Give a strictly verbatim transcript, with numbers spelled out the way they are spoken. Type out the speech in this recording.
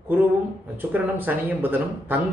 குருவும் சுக்கிரனும் சனியும் புதனும் தங்க.